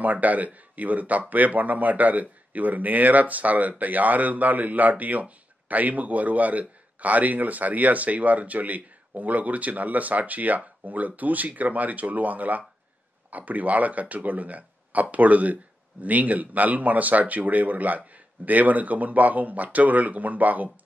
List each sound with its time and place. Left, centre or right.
0.0 s speech: right